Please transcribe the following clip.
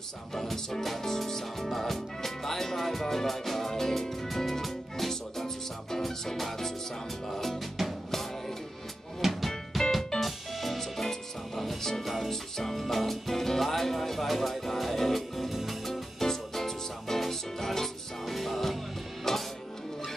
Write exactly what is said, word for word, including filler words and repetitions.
Samba, só danço samba, vai, vai, vai, vai, vai. Só danço samba, só danço samba, vai. Só danço samba, só danço samba, vai, vai, vai, vai, vai. Só danço samba, só danço samba, vai.